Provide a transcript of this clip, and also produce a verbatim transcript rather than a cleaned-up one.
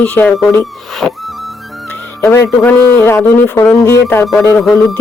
Share করি। এবার একটুখানি রাঁধুনি ফোড়ন দিয়ে তারপরে হলুদ।